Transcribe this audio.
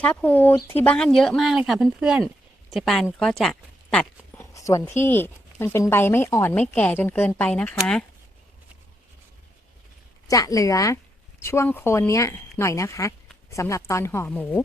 ชะพูที่บ้านเยอะมากเลยค่ะเพื่อนๆ เจปานก็จะตัดส่วนที่มันเป็นใบไม่อ่อนไม่แก่จนเกินไปนะคะ จะเหลือช่วงโคนเนี้ยหน่อยนะคะสำหรับตอนห่อหมู